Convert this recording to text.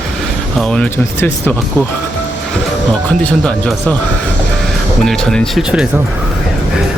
오늘 좀 스트레스도 받고 컨디션도 안 좋아서 오늘 저는 실출해서.